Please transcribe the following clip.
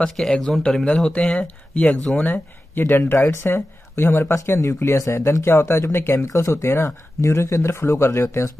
पास क्या axon terminal होते हैं, ये एक्सोन है, ये डेंड्राइट्स हैं और ये हमारे पास क्या न्यूक्लियस है। Then क्या होता है, जो अपने केमिकल्स होते हैं ना न्यूरॉन के अंदर फ्लो कर रहे होते हैं।